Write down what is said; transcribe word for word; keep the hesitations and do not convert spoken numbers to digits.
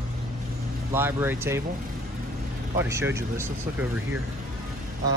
Library table. I already showed you this. Let's look over here.